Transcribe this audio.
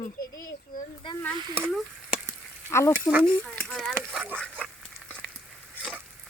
এটি নাম কি? আলো ফুলনি। হয়, আলু।